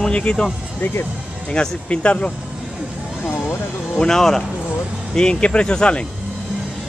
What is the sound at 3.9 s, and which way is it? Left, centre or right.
Speech, centre.